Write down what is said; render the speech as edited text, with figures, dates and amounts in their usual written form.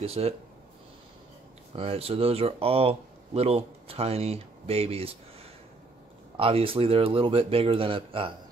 It. Alright, so those are all little tiny babies. Obviously, they're a little bit bigger than a